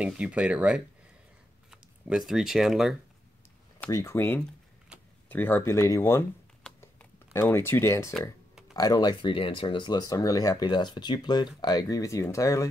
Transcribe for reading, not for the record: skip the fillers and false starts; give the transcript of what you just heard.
Think you played it right. With 3 Channeler, 3 Queen, 3 Harpie Lady 1, and only 2 Dancer. I don't like 3 Dancer in this list, so I'm really happy that's what you played. I agree with you entirely.